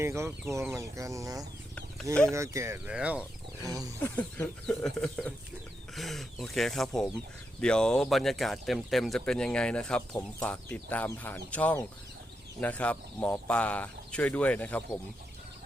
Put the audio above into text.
นี่ก็กลัวเหมือนกันนะ นี่ก็แก่แล้ว โอเคครับผม เดี๋ยวบรรยากาศเต็มๆจะเป็นยังไงนะครับ ผมฝากติดตามผ่านช่อง นะครับ หมอปลาช่วยด้วยนะครับผม